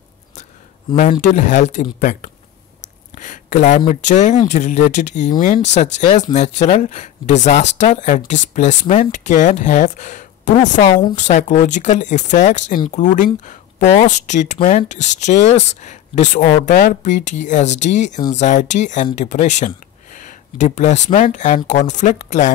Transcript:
Mental health impact. Climate change related events such as natural disaster and displacement can have profound psychological effects, including post-treatment stress disorder, PTSD, anxiety and depression. Displacement and conflict.